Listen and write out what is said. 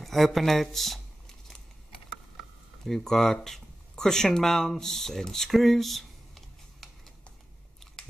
Open it. We've got cushion mounts and screws.